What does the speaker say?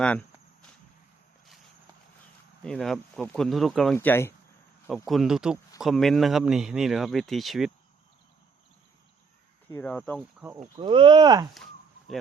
งาน นี่นะครับ ขอบคุณทุกๆกำลังใจ ขอบคุณทุกๆคอมเมนต์นะครับ นี่นะครับ วิถีชีวิต ที่เราต้องเข้าอก